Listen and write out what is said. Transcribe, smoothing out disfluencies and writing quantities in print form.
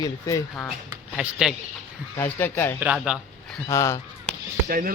से. हा, hashtag. Hashtag काय? राधा. हा.